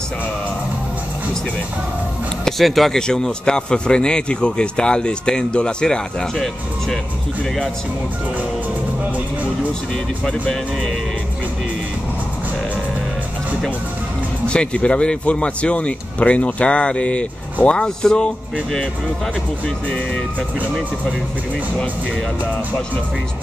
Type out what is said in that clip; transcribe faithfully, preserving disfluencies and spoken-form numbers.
A questi eventi. E sento anche c'è uno staff frenetico che sta allestendo la serata. Certo, certo, tutti i ragazzi molto, molto vogliosi di, di fare bene e quindi eh, aspettiamo tutti. Senti, per avere informazioni, prenotare o altro? Sì, per prenotare potete tranquillamente fare riferimento anche alla pagina Facebook.